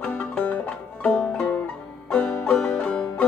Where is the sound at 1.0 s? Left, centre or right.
Left.